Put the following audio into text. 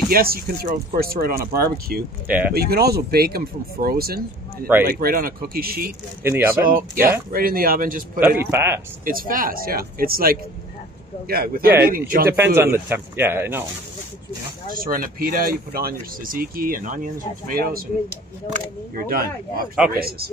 Yes, you can throw, of course, throw it on a barbecue. Yeah. But you can also bake them from frozen, like right on a cookie sheet. In the oven? So, yeah, right in the oven. Just put it. That'd be fast. It's fast, yeah. It's like, yeah, without eating junk food. It depends on the temp. Yeah, I know. Yeah. Just throw in a pita, you put on your tzatziki and onions and tomatoes, and you're done. Off to the races.